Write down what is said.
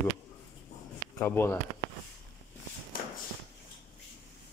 Кабона.